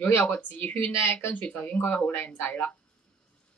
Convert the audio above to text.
如果有個紙圈咧，跟住就應該好靚仔啦。